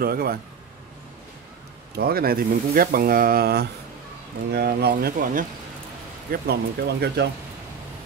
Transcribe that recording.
Rồi các bạn. Đó, cái này thì mình cũng ghép bằng ngòn nhé các bạn nhé. Ghép ngòn bằng cái băng keo trong.